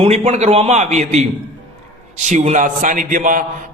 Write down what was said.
પણ કરવામાં આવી હતી. શિવના સાનિધ્યમાં.